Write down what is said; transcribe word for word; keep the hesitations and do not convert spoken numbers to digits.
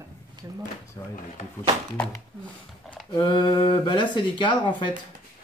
C'est mort. C'est vrai, avec les faux surtout. Euh, bah là, c'est des cadres en fait.